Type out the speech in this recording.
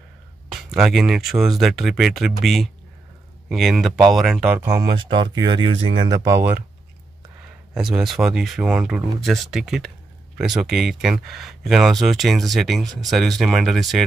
Again it shows the trip A, trip B, again the power and torque, how much torque you are using and the power, as well as for the, if you want to do, just tick it, press OK. You can also change the settings, service reminder reset.